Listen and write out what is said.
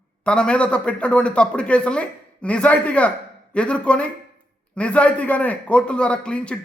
తన మీద పెట్టినటువంటి తప్పుడు కేసుల్ని నిజాయితీగా ఎదుర్కొని నిజాయితీగానే కోర్టుల ద్వారా క్లీన్ చిట్.